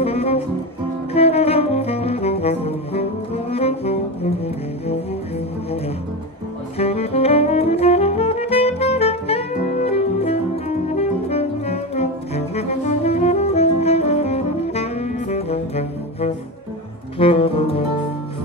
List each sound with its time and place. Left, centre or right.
0.0 s music: centre
1.1 s saxophone: centre
6.8 s saxophone: centre
17.2 s music: centre